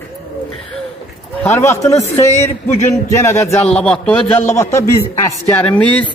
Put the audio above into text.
Hər vaxtınız xeyir. Bu gün yenə də Cəlilabadda. Cəlilabadda biz əskərimiz.